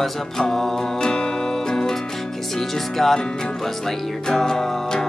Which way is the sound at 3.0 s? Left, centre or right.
Centre.